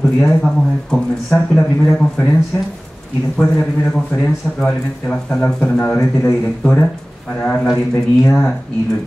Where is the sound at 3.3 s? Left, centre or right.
Centre.